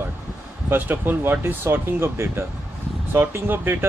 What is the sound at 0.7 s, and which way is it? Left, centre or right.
Speech, right.